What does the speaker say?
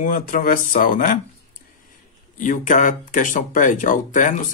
Uma transversal, né? E o que a questão pede? Alternos.